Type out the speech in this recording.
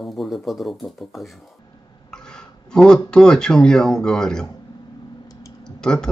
Более подробно покажу. Вот то, о чем я вам говорил. Вот это.